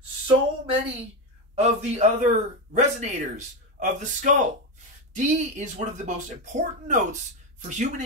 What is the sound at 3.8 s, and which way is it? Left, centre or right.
Speech, right.